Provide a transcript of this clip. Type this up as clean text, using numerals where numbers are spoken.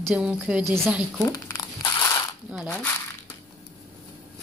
Donc des haricots. Voilà.